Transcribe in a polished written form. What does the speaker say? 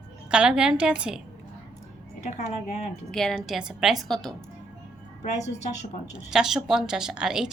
Colour guarantee আছে? এটা colour guarantee. Guarantee আছে। প্রাইস কত? প্রাইস হচ্ছে 450। 450। আর এই।